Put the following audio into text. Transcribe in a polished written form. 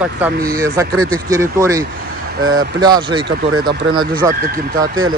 Там и закрытых территорий, пляжей, которые там принадлежат каким-то отелям.